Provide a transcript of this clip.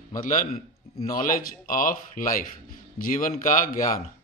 मतलब knowledge of life, जीवन का ज्ञान।